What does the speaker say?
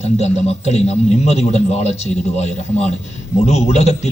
தந்து அந்த மக்களை நம் நிம்மதியுடன் வாழச் செய்திடுவாய் ரஹ்மானே. முழு உலகத்தில்.